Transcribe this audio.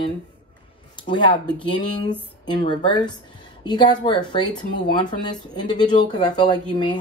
We have beginnings in reverse. You guys were afraid to move on from this individual because I feel like you may